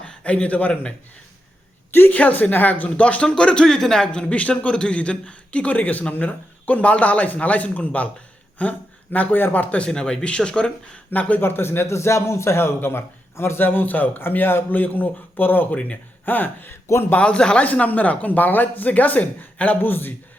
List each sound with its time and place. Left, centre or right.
0.0 s a man's voice: centre
1.9 s a woman's voice: left
2.1 s a man's voice: left
9.7 s speech: centre
11.1 s speech: left
11.4 s a man's voice: left
11.9 s a man's voice: left
17.2 s a man's voice: left
17.7 s speech: left